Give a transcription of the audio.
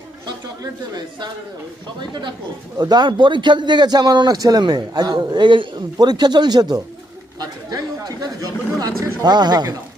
সব চকলেট দেবে স্যার, সবাইকে ডাকো। দাঁড়ান, পরীক্ষা দিতে গেছে আমার অনেক ছেলে মেয়ে, আজ এই পরীক্ষা চলছে তো। আচ্ছা, যাই হোক, ঠিক আছে, যতজন আছে সবাইকে ডেকে নাও।